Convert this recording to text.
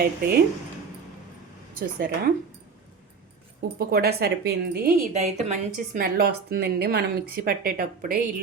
అయితే చూసారా, ఉప్పు కూడా సరిపోయింది. ఇదైతే మంచి స్మెల్ వస్తుందండి మనం మిక్సీ పట్టేటప్పుడే.